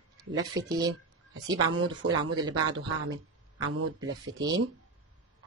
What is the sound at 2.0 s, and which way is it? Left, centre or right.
Speech, right.